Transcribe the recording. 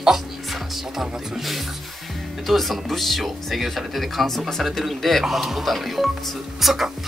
あ、 1、2、3、4 ボタンが通常で、当時その物資を制限されてて簡素化されてるんで、まずボタンが4つ。そっか。